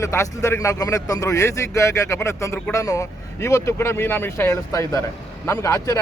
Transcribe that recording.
ತಹಸೀಲ್ದಾರಿಗೆ ನಾವು ಗಮನಕ್ಕೆ ತಂದರು, AC ಗಮನಕ್ಕೆ ತಂದರು ಕೂಡ ಇವತ್ತು ಕೂಡ ಮೀನಾಮೇಷ ಹೇಳಿಸ್ತಾ ಇದ್ದಾರೆ. ನಮ್ಗೆ ಆಶ್ಚರ್ಯ.